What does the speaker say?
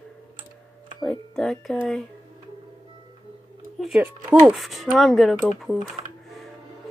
Like that guy. He just poofed. I'm gonna go poof.